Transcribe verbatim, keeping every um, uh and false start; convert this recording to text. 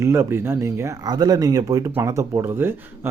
இல்லை அப்படின்னா நீங்கள் அதில் நீங்கள் போயிட்டு பணத்தை போடுறது.